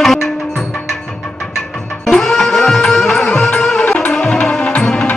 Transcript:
(no speech)